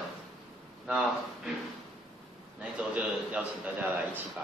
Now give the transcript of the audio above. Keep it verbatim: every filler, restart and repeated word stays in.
那那一周就邀请大家来一起把。